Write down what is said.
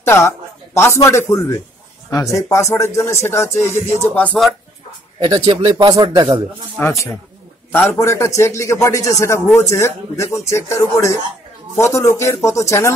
একটা পাসওয়ার্ডে খুলবে, সেই পাসওয়ার্ডের জন্য সেটা হচ্ছে এই যে দিয়েছে পাসওয়ার্ড, এটা চেপলেই পাসওয়ার্ড দেখাবে। আচ্ছা। তারপরে একটা চেক লিখে পাঠিয়েছে, সেটা ভুয়ো চেক। দেখুন চেকটার উপরে কত লোকের কত চ্যানেল।